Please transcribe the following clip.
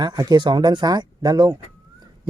เกียร์สองดันซ้าย ดันลง